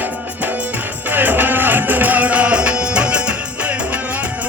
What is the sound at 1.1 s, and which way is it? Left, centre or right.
Music, right.